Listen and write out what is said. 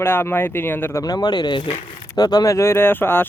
આ માહિતીની અંદર તમને મળી રહે છે. તો તમે જોઈ રહ્યા છો આ.